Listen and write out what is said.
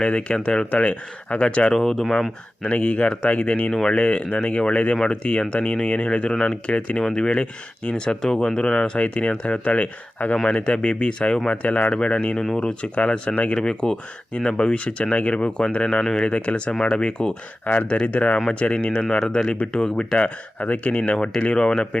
ಒಳ್ಳೆಯದಕ್ಕೆ ಅಂತ ಹೇಳುತ್ತಾಳೆ. ಆಗ ಚಾರು, ಹೌದು ಮಾಮ್, ನನಗೆ ಈಗ ಅರ್ಥ ಆಗಿದೆ, ನೀನು ನನಗೆ ಒಳ್ಳೆಯದೇ ಮಾಡುತ್ತೀ ಅಂತ. ನೀನು ಏನು ಹೇಳಿದರೂ ನಾನು ಕೇಳ್ತೀನಿ, ಒಂದು ವೇಳೆ ನೀನು ಸತ್ತು ಹೋಗು ಅಂದರೂ ನಾನು ಸಾಯ್ತೀನಿ ಅಂತ ಹೇಳ್ತಾಳೆ. ಆಗ ಮಾನ್ಯತಾ, ಬೇಬಿ ಸಾಯೋ ಮಾತೆಲ್ಲ ಆಡಬೇಡ, ನೀನು 100 ಕಾಲ ಚೆನ್ನಾಗಿರಬೇಕು, ನಿನ್ನ ಭವಿಷ್ಯ ಚೆನ್ನಾಗಿರಬೇಕು ಅಂದರೆ ನಾನು ಹೇಳಿದ ಕೆಲಸ ಮಾಡಬೇಕು. ಆ ದರಿದ್ರ ರಾಮಾಚಾರಿ ನಿನ್ನನ್ನು ಅರ್ಧದಲ್ಲಿ ಬಿಟ್ಟು ಹೋಗಿಬಿಟ್ಟ, ಅದಕ್ಕೆ ನಿನ್ನ ಹೊಟ್ಟೆಲಿರೋ ಅವನ ಪಿಂಡ.